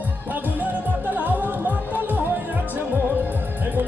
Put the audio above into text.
ফাগুনের মাতাল হাওয়া মাতাল হয়ে আছে মন। এখন।